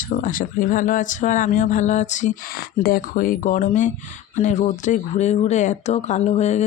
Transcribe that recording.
আশা করি ভালো আছো আর আমিও ভালো আছি। দেখো এই গরমে মানে রোদ্রে ঘুরে ঘুরে এত কালো হয়ে।